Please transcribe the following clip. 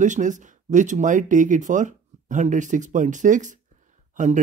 Bullishness, which might take it for 106.6, 100.